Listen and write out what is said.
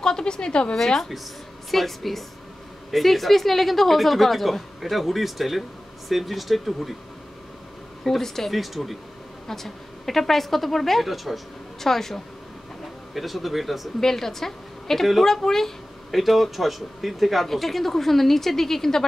কত পিস নিতে হবে ভাইয়া? 6 piece. 6 piece. 6 piece নিলে কিন্তু হোলসেল করা যাবে। এটা হুডি স্টাইলের, সেম জিনিসটা একটু hoodie, hoodie style, fixed hoodie. আচ্ছা, এটা প্রাইস কত পড়বে? এটা 600। 600। এটার সাথে বেল্ট আছে। বেল্ট আছে। এটা পুরোপুরি, এটাও 600, 3 থেকে 8 বছর। এটা কিন্তু খুব সুন্দর, নিচের দিকে কিন্তু আবার।